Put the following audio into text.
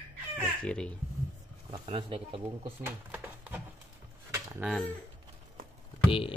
Sebelah kiri. Sebelah kanan sudah kita bungkus nih. Sebelah kanan. Nanti.